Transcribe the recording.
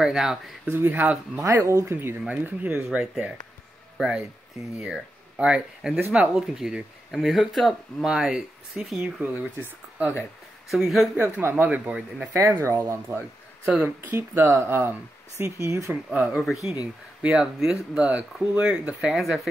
Right now is we have my old computer. My new computer is right there. Right here. Alright, and this is my old computer. And we hooked up my CPU cooler, which is, okay. So we hooked it up to my motherboard, and the fans are all unplugged. So to keep the CPU from overheating, we have this, the cooler, the fans are